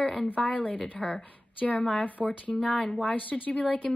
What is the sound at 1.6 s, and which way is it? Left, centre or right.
Speech, left.